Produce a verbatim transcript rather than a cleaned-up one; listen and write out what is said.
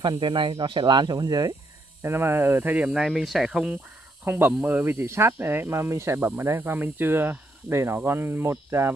Phần trên này nó sẽ lan xuống bên dưới. Nên mà ở thời điểm này mình sẽ không không bấm ở vị trí sát đấy, mà mình sẽ bấm ở đây và mình chưa để nó còn một.